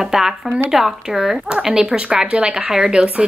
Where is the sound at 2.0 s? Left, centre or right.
Right.